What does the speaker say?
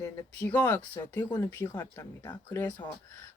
비가 왔어요. 대구는 비가 왔답니다. 그래서